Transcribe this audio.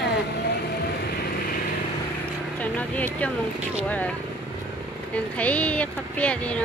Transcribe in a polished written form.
Cho nó đi cho mong chùa rồi. Mình thấy khó bia đi.